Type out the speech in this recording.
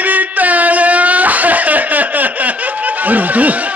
भितल। oi Roju.